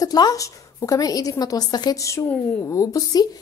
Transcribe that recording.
تطلعش، وكمان إيدك ما توسختش. وبصي.